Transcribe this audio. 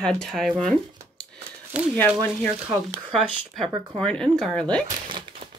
Pad Thai one. Oh, we have one here called Crushed Peppercorn and Garlic.